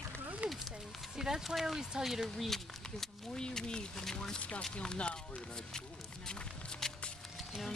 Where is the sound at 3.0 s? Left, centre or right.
Centre.